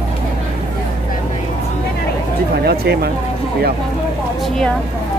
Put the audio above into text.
鸡排你要切吗？还是不要？切啊。